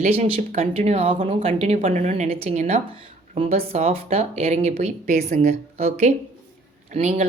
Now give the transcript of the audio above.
Relationship continue ஆகணும், continue பண்ணணும்னு நினச்சிங்கன்னா ரொம்ப சாஃப்டாக இறங்கி போய் பேசுங்க. ஓகே, நீங்கள்.